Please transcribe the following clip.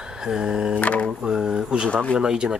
ją używam i ona idzie na